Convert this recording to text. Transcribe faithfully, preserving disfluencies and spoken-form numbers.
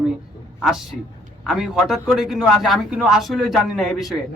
আমি আসছি। আমি হঠাৎ করে কিন্তু আসি- আমি কিন্তু আসলে জানি না এ বিষয়ে।